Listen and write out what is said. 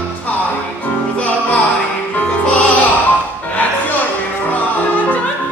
Toddy to the body, beautiful. That's your funeral.